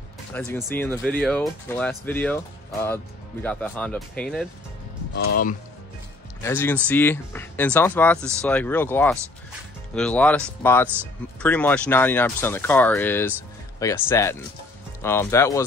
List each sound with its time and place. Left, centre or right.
0.3 s speech: centre
5.1 s speech: left
6.4 s speech: centre